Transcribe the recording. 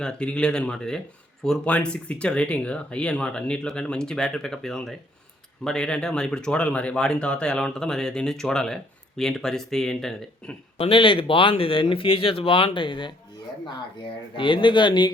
తిరిగిలేదనమాట. ఇది 4.6 ఇచ్చాడు rating, high అనమాట. అన్నింటిలో కంటే మంచి బ్యాటరీ పికప్ ఇది ఉంది. బట్ ఏంటంటే మరి ఇప్పుడు చూడాలి, మరి వాడిన తర్వాత ఎలా ఉంటుందో మరి దీన్ని చూడాలి, ఏంటి పరిస్థితి ఏంటి అనేది. ఇది బాగుంది, ఇది అన్ని ఫీచర్స్ బాగుంటాయి. ఇది ఎందుకు నీకు?